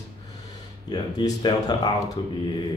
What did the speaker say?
Yeah, this delta R to be